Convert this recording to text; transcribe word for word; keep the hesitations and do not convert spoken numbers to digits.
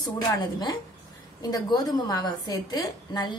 சூடானதுமே இந்த கோதுமை மாவை சேர்த்து நல்லா.